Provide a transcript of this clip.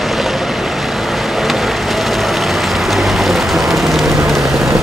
(no speech)